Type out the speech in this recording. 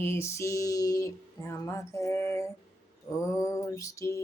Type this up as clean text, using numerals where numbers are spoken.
C நமக. ஓம் ஸ்ரீ.